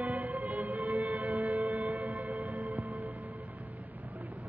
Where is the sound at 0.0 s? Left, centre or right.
Right.